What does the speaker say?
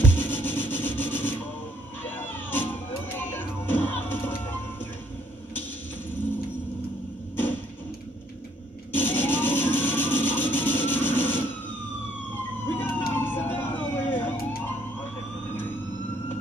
We got an officer down over here.